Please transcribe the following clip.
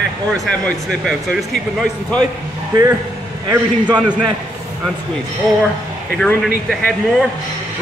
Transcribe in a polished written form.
Or his head might slip out. So just keep it nice and tight. Here, everything's on his neck and squeeze. Or if you're underneath the head more,